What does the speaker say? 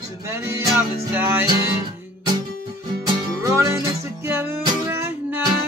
Too many of us dying. We're all in this together right now.